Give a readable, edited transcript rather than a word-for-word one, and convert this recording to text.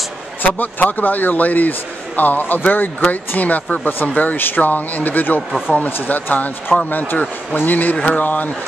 Talk about your ladies. A very great team effort, but some very strong individual performances at times. Parmenter, when you needed her on,